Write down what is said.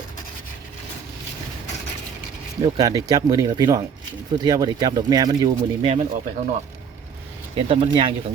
มีโอกาสได้จับมือนี้แล้วพี่น้องคือเที่ยวบ่ได้จับดอกแม่มันอยู่มือนี้แม่มันออกไปข้างนอก เห็นแต่มันย่างอยู่ข้าง